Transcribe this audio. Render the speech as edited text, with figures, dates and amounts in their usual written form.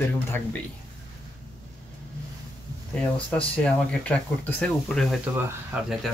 এরকম থাকবেই। এই অবস্থা, সে আমাকে ট্র্যাক করতেছে উপরে, হয়তো বা আর যাইতে।